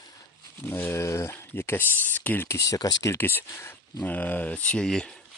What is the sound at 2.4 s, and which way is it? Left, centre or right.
Speech, left.